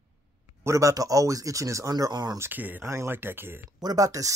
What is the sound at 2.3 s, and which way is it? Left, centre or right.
Speech, right.